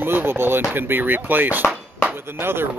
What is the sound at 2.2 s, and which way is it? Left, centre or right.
Speech, right.